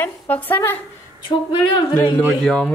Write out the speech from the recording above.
Baksana. Çok böyle oldu rengi. Belli bak yağmur.